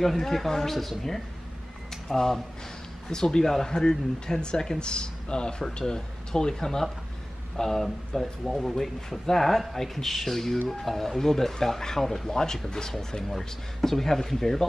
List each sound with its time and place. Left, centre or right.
0.0 s speech: centre
13.3 s speech: centre